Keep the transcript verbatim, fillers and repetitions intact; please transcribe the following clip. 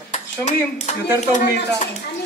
שומעים יותר טוב מאיתנו.